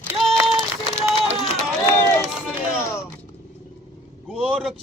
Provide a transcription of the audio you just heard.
Goraksh.